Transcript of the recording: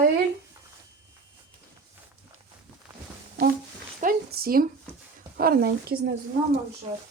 О, штанці. Гарненькі знизу на манжет.